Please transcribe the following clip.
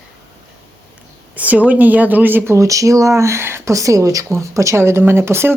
Сьогодні я, друзі, отримала посилочку. Почали до мене посилки.